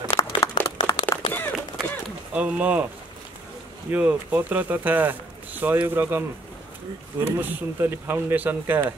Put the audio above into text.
अब म यो पत्र तथा सहयोग रकम धुर्मुस सुन्तली फाउन्डेसनका।